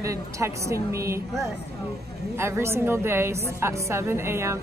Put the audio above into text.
Texting me every single day at 7 a.m.